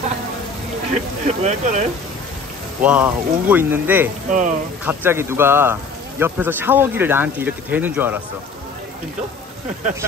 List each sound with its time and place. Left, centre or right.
1.2 s speech: right
2.8 s a man's voice: centre
4.3 s speech: right
4.8 s a man's voice: centre